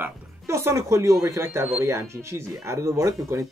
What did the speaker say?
داره. داستان کلی overclock در واقع همچین چیزیه. عدد وارد می‌کنید.